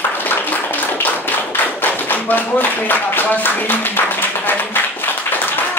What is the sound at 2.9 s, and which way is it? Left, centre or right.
Speech, left.